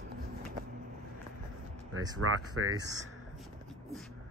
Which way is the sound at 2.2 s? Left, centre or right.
Right.